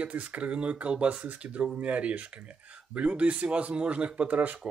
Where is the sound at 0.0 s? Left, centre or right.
Right.